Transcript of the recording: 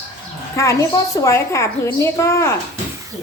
ค่ะนี่ก็สวยค่ะ ผืนนี้ก็